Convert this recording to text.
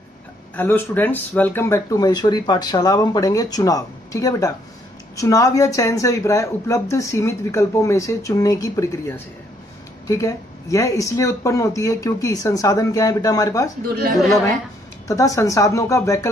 Hello students, welcome back to Maheshwari Pathshala. अब हम पढ़ेंगे चुनाव। ठीक है बेटा, चुनाव या चयन से अभिप्राय उपलब्ध सीमित विकल्पों में से चुनने की प्रक्रिया से है। ठीक है, यह इसलिए उत्पन्न होती है क्योंकि संसाधन क्या है बेटा हमारे पास, दुर्लभ है, तथा संसाधनों का वैकल्पिक।